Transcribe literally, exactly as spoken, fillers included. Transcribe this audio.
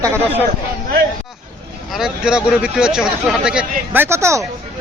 টাকা। দর্শক, আরেক জোড়া গরু বিক্রি হচ্ছে হযরতপুর হাট থেকে। ভাই, কত?